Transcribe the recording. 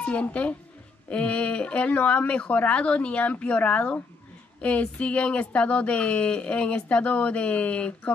Paciente, él no ha mejorado ni ha empeorado. Sigue en estado de.